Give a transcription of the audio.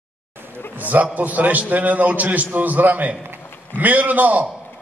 За посрещане на училището здраве! Мирно!